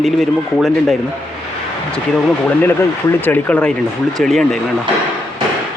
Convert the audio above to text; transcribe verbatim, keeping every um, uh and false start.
വണ്ടിയിൽ വരുമ്പോൾ കൂളന്റ് ഉണ്ടായിരുന്നു. ചെക്ക് ചെയ്ത് നോക്കുമ്പോൾ കൂളൻറ്റിലൊക്കെ ഫുള്ള് ചെളി കളറായിട്ടുണ്ട്, ഫുള്ള് ചെളിയുണ്ടായിരുന്നു കേട്ടോ.